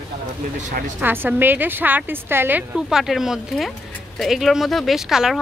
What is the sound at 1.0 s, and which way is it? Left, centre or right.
A woman's voice, right.